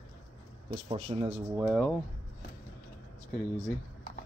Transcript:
This portion as well. It's pretty easy.